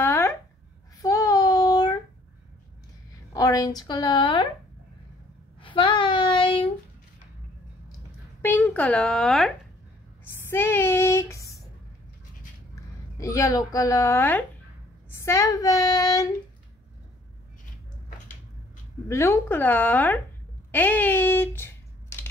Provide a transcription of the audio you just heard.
4. Orange color 5. Pink color 6. Yellow color 7. Blue color 8.